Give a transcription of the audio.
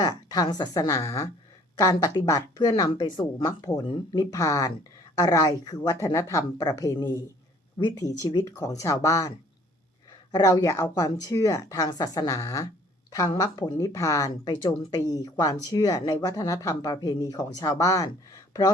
ทางศาสนา การปฏิบัติเพื่อนำไปสู่มรรคผลนิพพาน อะไรคือวัฒนธรรมประเพณี วิถีชีวิตของชาวบ้าน เราอย่าเอาความเชื่อทางศาสนา ทางมรรคผลนิพพานไปโจมตีความเชื่อในวัฒนธรรมประเพณีของชาวบ้าน เพราะ